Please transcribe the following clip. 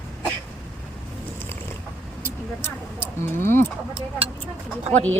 พอดี